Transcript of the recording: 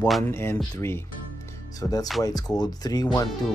1 and 3. So that's why it's called 312.